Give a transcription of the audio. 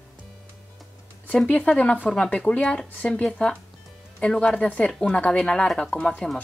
Se empieza de una forma peculiar, se empieza, en lugar de hacer una cadena larga como hacemos